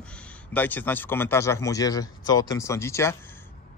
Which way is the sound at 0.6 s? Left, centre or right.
Centre.